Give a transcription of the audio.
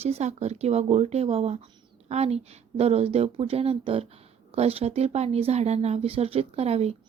साखर किंवा गूळ ठेवावा आणि दररोज देवपूजेनंतर कलशातील पाणी झाडांना विसर्जित करावे.